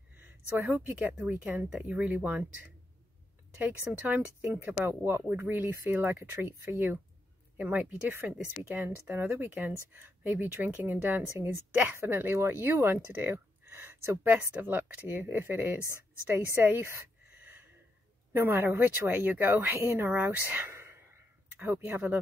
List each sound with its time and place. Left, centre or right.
0.6 s a woman's voice: right
7.5 s speech: right
8.1 s a woman's voice: right
18.3 s a woman's voice: right